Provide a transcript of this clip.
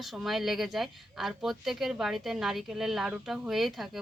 সময় লেগে যায়। আর প্রত্যেকের বাড়িতে নারিকেলের লাড়ুটা হয়েই থাকে।